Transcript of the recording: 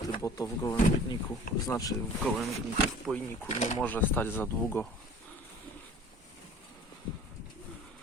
Bo to w gołębniku, znaczy w gołębniku, w pojniku nie może stać za długo.